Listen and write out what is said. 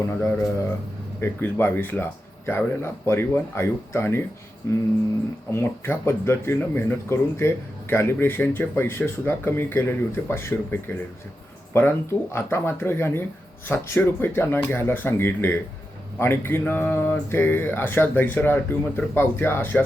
2021-22ला त्यावेळेला परिवहन आयुक्तांनी मोठ्या पद्धतीनं मेहनत करून ते कॅलिब्रेशनचे पैसेसुद्धा कमी केलेले होते, 500 रुपये केलेले होते. परंतु आता मात्र ह्यांनी 700 रुपये त्यांना घ्यायला सांगितले. आणखीन ते अशा दहिसर RTO मात्र पावत्या अशा.